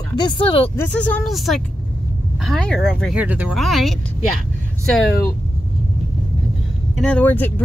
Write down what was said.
This is almost like higher over here to the right. Yeah. So, in other words, it